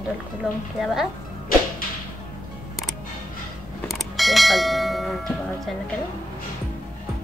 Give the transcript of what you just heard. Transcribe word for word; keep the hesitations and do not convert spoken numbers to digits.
دول كلهم كده بقى. خلينا تبقى كده.